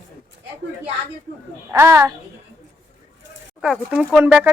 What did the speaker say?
হ্যাঁ কাকু, তুমি কোন বেকারি?